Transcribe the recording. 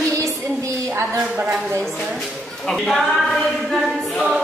He is in the other barangay, sir. Okay.